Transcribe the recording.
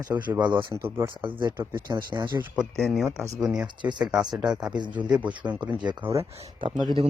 আশা করি ভালো আছেন। তো ভিউয়ার্স, আজ যে টপিক নিয়ে আসি প্রতিনিয়ত আজকে নিয়ে আসছি হচ্ছে গাছের ডাল তাবিজ ঝুলিয়ে বশীকরণ করুন যে কাউরে। তো আপনার যদি।